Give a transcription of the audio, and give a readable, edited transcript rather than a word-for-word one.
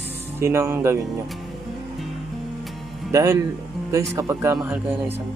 Yun ang gawin nyo. Dahil guys, kapag ka mahal kayo ng isang